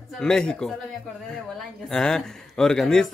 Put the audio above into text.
México. Solo me acordé de Bolaños. Ajá, organista.